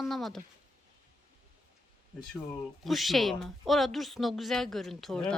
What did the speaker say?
Anlamadım. Şu Kuş şeyi mi? Orada dursun, o güzel görüntü orada.